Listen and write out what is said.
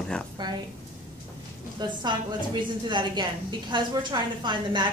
Half. Right. Let's reason through that again. Because we're trying to find the